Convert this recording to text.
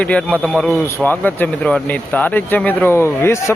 યાર્ડમાં તમારું સ્વાગત છે મિત્રો. આજની તારીખ છે મિત્રો 20.